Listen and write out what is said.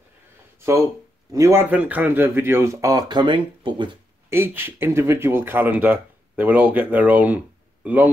So, new advent calendar videos are coming, but with each individual calendar, they will all get their own long